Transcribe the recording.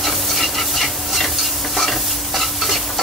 (no speech)